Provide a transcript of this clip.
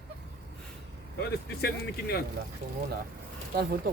เออเดี๋ยวเซ็นกินก่อน ตรงนู้นเหรอตอนฝนตก